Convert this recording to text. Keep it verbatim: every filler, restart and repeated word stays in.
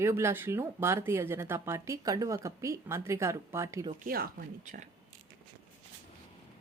శ్రేయోభిలాషులను Bharatiya Janata party కండువా కప్పి మంత్రిగారు పార్టీలోకి ఆహ్వానించారు.